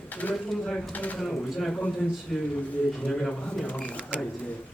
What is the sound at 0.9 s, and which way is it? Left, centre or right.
Speech, left.